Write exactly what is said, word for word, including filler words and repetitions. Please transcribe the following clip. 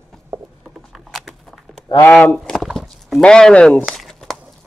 Um, Marlins.